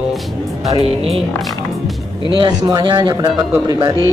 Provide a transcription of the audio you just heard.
hari ini. Ini ya semuanya hanya pendapat gue pribadi.